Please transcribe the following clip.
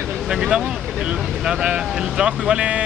Lo invitamos, el trabajo igual es